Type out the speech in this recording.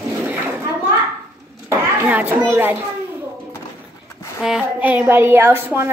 Now it's more red. Anybody else want to?